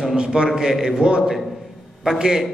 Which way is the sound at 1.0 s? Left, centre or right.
Right.